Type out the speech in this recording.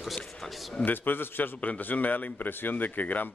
Estatales. Después de escuchar su presentación, me da la impresión de que gran